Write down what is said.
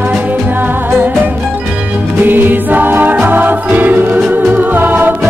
Night. These are a few of the